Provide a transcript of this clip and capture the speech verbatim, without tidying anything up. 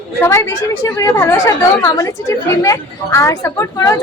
সবাই বেশি বেশি করে ভালোবাসা দাও মামনি চিঠি ফিল্মে আর সাপোর্ট করো।